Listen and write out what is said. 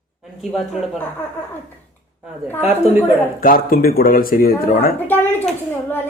മൻ കി ബാത്തിലൂടെ പറഞ്ഞു. അതെ, കാർത്തുമ്പി കുടകൾ. കാർത്തുമ്പി കുടകൾ ശരിയായ ഉത്തരവാണ്. ഉറപ്പിക്കാൻ വേണ്ടി ചോദിച്ചതേ ഉള്ളൂ.